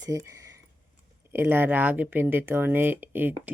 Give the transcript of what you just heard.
ఇలా రాగి పిండితోనే ఇడ్లీ.